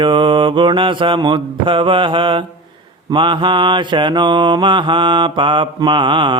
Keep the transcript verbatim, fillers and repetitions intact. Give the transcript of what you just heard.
गुणसमुद्भवः महाशनो महापाप्मा.